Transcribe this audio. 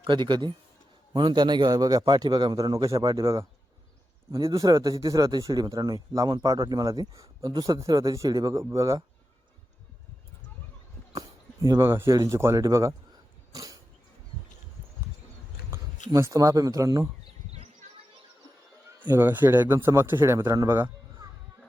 कधी कधी, म्हणून त्यांना घ्यावा. बघा पाठी बघा मित्रांनो, कशा पाठी बघा. म्हणजे दुसऱ्या वेताची, तिसऱ्या वेताची शेळी मित्रांनो ही. लांबून पाठ वाटली मला ती, पण दुसऱ्या तिसऱ्या वेताची शेळी बघा बघा. हे बघा, शेळींची क्वालिटी बघा, मस्त माप आहे मित्रांनो. हे बघा, शेळ्या एकदम चमकच्या शेळ्या मित्रांनो बघा.